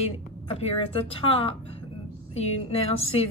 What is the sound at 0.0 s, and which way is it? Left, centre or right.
A woman's voice, left.